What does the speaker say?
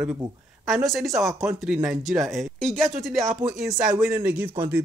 People, I know say this our country Nigeria, e get wetin dey happen inside wey no dey give country.